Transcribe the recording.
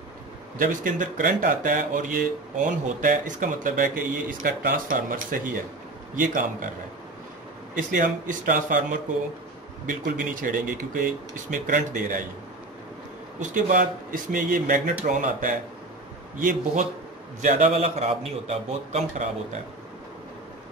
जब इसके अंदर करंट आता है और ये ऑन होता है, इसका मतलब है कि ये इसका ट्रांसफार्मर सही है, ये काम कर रहा है। इसलिए हम इस ट्रांसफार्मर को बिल्कुल भी नहीं छेड़ेंगे क्योंकि इसमें करंट दे रहा है ये। उसके बाद इसमें ये मैग्नेट्रॉन आता है, ये बहुत ज़्यादा वाला ख़राब नहीं होता, बहुत कम ख़राब होता है।